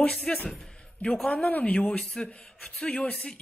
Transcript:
室です。旅館なのに洋室。普通洋室。